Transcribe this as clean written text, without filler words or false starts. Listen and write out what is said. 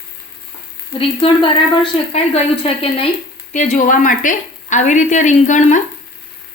રીંગણ બરાબર શેકાઈ ગયું છે કે નહીં તે જોવા માટે આવી રીતે રીંગણમાં.